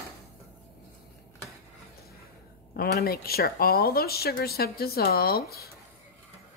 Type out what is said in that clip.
I want to make sure all those sugars have dissolved.